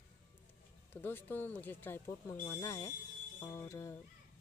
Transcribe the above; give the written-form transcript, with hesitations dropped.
तो दोस्तों, मुझे ट्राइपॉड मंगवाना है और।